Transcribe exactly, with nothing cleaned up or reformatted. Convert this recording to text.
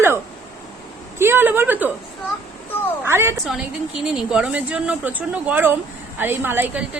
হলো কি হলো বলবে তো? আরে অনেকদিন কিনিনি, গরমের জন্য প্রচন্ড গরম। আর এই মালাইকারিটা।